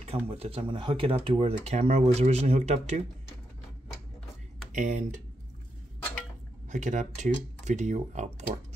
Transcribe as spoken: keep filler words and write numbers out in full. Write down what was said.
Come with it. So I'm gonna hook it up to where the camera was originally hooked up to and hook it up to video out port.